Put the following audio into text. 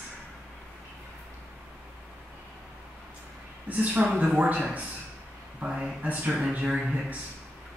This is from The Vortex by Esther and Jerry Hicks.